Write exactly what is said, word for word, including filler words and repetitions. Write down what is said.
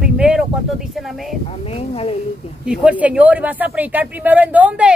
Primero, ¿cuántos dicen amén? Amén, aleluya. Dijo el Señor, ¿y vas a predicar primero en dónde?